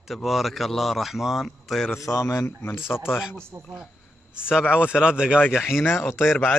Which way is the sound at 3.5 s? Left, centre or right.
Right.